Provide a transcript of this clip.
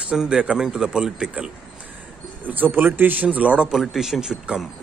They are coming to the political. So politicians, a lot of politicians should come.